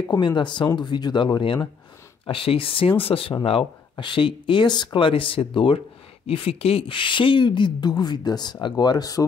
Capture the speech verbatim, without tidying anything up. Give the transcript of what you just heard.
Recomendação do vídeo da Lorena, achei sensacional, achei esclarecedor e fiquei cheio de dúvidas agora sobre.